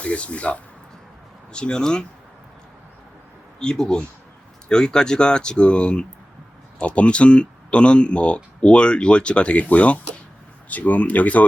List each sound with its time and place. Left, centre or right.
0.0 s speech: left
1.5 s speech: centre
3.6 s speech: centre; by 11.4 s left